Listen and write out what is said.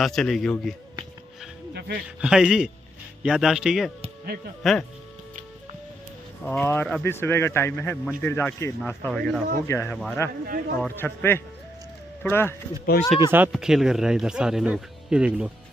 चलेगी होगी। भाई जी याददाश्त ठीक है? और अभी सुबह का टाइम है, मंदिर जाके नाश्ता वगैरह हो गया है हमारा। और छत पे थोड़ा इस भविष्य के साथ खेल कर रहे हैं इधर सारे लोग, ये देख लो।